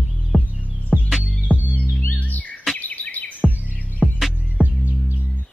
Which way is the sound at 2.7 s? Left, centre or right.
Left.